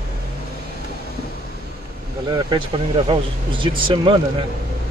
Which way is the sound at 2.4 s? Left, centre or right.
Centre.